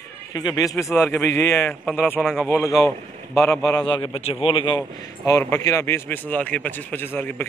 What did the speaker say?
क्योंकि 20-20 हज़ार के भी ये हैं, 15-16 का वो लगाओ, 12-12 हज़ार के बच्चे वो लगाओ, और बकरियाँ 20-20 हज़ार के, 25-25 हज़ार के।